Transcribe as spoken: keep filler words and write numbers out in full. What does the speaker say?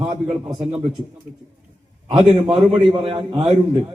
വഹാബികൾ പ്രസംഗം വെച്ചു. അതിന് മറുപടി പറയാൻ ആരുണ്ട്?